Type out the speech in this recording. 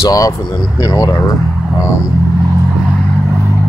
Off, and then, you know, whatever.